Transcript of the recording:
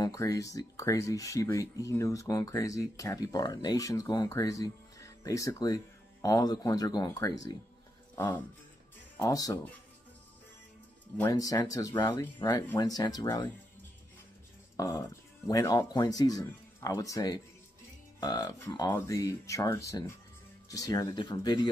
Crazy, crazy. Shiba Inu's going crazy. Capybara Nation's going crazy. Basically, all the coins are going crazy. Also, when Santa's rally, right? When Santa rally, when altcoin season, I would say, from all the charts and just hearing the different videos.